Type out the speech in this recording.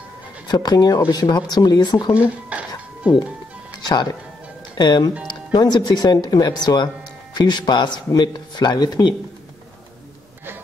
Verbringe, ob ich überhaupt zum Lesen komme. Oh, schade. 79 Cent im App Store. Viel Spaß mit Fly With Me.